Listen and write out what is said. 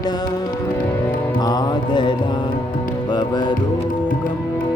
ஆதலால் பவரோகம்.